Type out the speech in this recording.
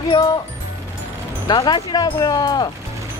저기요. 나가시라고요.